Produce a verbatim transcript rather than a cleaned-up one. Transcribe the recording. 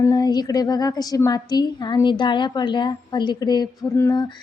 आणि इकडे बघा कशी माती आणि डाळ्या पडल्या पलीकडे पूर्ण.